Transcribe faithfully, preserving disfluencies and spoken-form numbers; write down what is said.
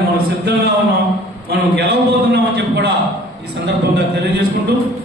మనం సిద్ధంగా ఉన్నాం, మనం గెలవబోతున్నాం అని చెప్పి కూడా ఈ సందర్భంగా తెలియజేసుకుంటూ.